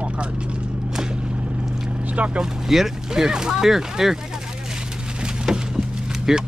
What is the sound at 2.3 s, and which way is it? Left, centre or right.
Speech, centre.